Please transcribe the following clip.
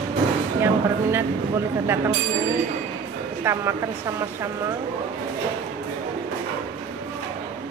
Yang berminat boleh datang sini, kita makan sama-sama.